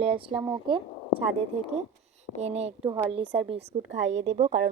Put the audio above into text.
আসলাম ওকে ছাদে থেকে এনে একটু হরলিক্স আর বিস্কুট খাইয়ে দেবো, কারণ।